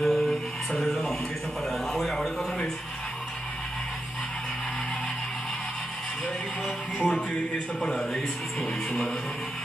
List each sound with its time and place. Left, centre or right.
0.0 s music: centre
1.7 s a sound: centre
7.0 s speech: centre